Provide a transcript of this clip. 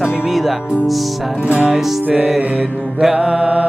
A mi vida, sana este lugar.